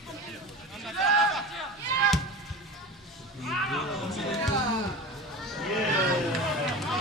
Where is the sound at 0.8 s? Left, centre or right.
Centre.